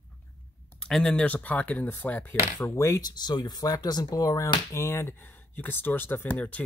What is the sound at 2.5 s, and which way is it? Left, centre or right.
Speech, left.